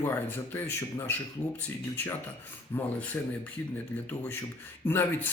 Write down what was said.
За те, щоб наші хлопці і дівчата мали все необхідне для того, щоб навіть.